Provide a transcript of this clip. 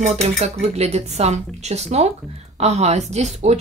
Смотрим, как выглядит сам чеснок. Ага, здесь